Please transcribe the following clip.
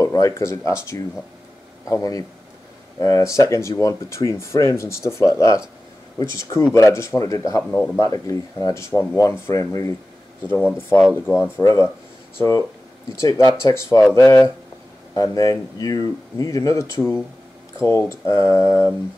Right, because it asked you how many seconds you want between frames and stuff like that, which is cool, but I just wanted it to happen automatically, and I just want one frame really, because I don't want the file to go on forever. So you take that text file there, and then you need another tool called